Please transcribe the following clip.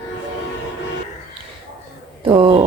তো।